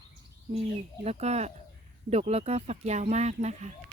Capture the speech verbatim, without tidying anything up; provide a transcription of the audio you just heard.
นี่แล้วก็ ดกแล้วก็ฝักยาวมากนะคะ